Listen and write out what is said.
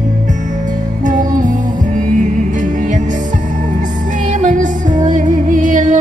夢如人生，試問誰？